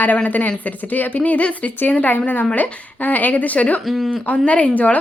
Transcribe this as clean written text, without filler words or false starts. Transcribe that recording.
അരവണ്ണത്തിനനുസരിച്ചിട്ട്. പിന്നെ ഇത് സ്റ്റിച്ച് ചെയ്യുന്ന ടൈമിൽ നമ്മൾ ഏകദേശം ഒരു 1.5 ഇഞ്ചോളം.